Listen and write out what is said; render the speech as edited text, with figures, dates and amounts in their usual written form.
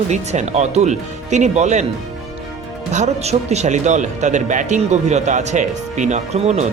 দিচ্ছেন অতুল। তিনি বলেন, ভারত শক্তিশালী দল, তাদের ব্যাটিং গভীরতা আছে, স্পিন আক্রমণও।